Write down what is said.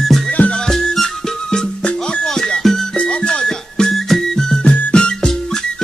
Were agawa. Ọkwa ọja, ọkwa ọja.